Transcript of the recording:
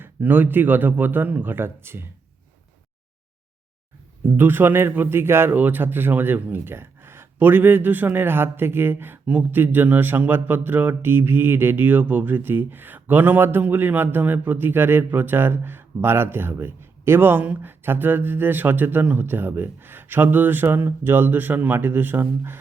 নৈতিক অধঃপতন ঘটাচ্ছে। দূষণের প্রতিকার ও ছাত্র সমাজের ভূমিকা। পরিবেশ দূষণের হাত থেকে মুক্তির জন্য সংবাদপত্র, টিভি, রেডিও প্রভৃতি গণমাধ্যমগুলির মাধ্যমে প্রতিকারের প্রচার বাড়াতে হবে এবং ছাত্রছাত্রীদের সচেতন হতে হবে। শব্দদূষণ, জল দূষণ, মাটি দূষণ।